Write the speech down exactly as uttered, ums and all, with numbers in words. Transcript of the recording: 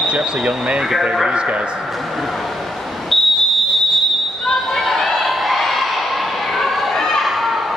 Jeff's a young man compared to these guys.